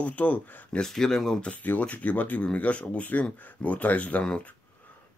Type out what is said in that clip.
טוב. אני אזכיר להם גם את הסטירות שקיבלתי במגרש הרוסים באותה הזדמנות.